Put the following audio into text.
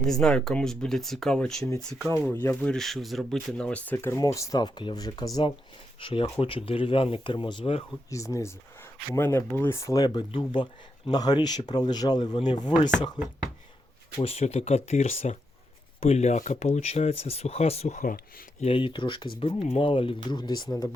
Не знаю, комусь буде цікаво чи не цікаво. Я вирішив зробити на ось це кермо вставки. Я вже казав, що я хочу дерев'яне кермо зверху і знизу. У мене були слеби дуба, на горіші пролежали, вони висохли. Ось така тирса, пиляка виходить, суха-суха. Я її трошки зберу, мало ли вдруг десь треба.